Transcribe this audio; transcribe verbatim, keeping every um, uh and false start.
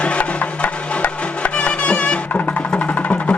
(no speech)